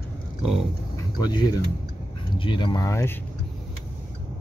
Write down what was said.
Ó, pode ir girando. Gira mais.